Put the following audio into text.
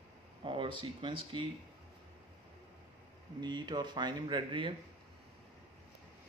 और सीक्वेंस की नीट और फाइन एम्ब्रॉयडरी है।